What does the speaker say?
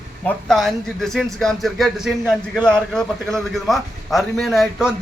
மொத்தம் 5 டிசைன்ஸ் காமிச்சிருக்கேன். டிசைனுக்கு 5 colour, 6 colour, 10 colour இருக்குதுமா. அருமையான ஐட்டம்.